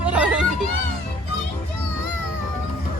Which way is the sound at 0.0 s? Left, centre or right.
Centre.